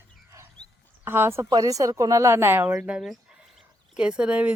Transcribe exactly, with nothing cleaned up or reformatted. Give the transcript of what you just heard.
हा असा परिसर कोणाला नाही आवडणार आहे. केस नाही.